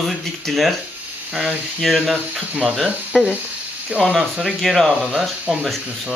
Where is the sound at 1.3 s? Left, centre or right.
Centre.